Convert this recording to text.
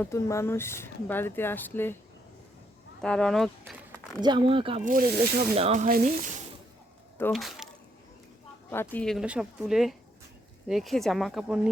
নতুন মানুষ বাড়িতে আসলে তার অনেক জামা কাপড় এগুলো সব নেওয়া হয়নি, তো পাতি এগুলো সব তুলে রেখে জামা কাপড় নিয়ে।